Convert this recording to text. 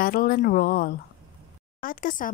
Rattle and Roll. At kasama